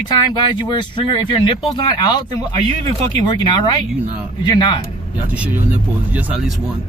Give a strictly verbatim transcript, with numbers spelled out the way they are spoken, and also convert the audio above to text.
Time, guys, you wear a stringer. If your nipple's not out, then what, are you even fucking working out right? You not. You're not. You have to show your nipples, just at least one.